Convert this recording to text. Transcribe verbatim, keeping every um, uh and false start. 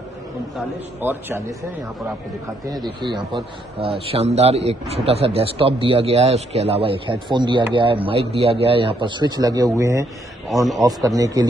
उनतालीस और चालीस है। यहाँ पर आपको दिखाते हैं, देखिए यहाँ पर शानदार एक छोटा सा डेस्कटॉप दिया गया है, उसके अलावा एक हेडफोन दिया गया है, माइक दिया गया है, यहाँ पर स्विच लगे हुए हैं ऑन ऑफ करने के लिए।